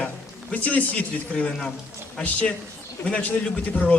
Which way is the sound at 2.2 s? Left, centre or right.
Left.